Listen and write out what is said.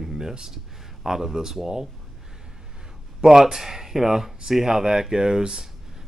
Mist out of this wall. But, you know, see how that goes.